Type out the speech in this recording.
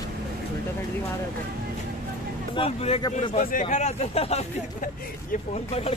उल्टा साइड दिखा रहा है। फुल ब्रेक है पूरे बस का। देखा रहा था ये फोन पकड़।